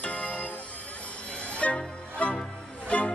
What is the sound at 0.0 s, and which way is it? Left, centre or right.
Music, left.